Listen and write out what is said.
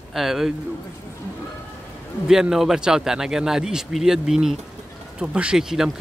بێنەوە بەرچاوتان. ئەگەر نادی ئیشبیلیەت بینی تۆ بەشێکی لەم.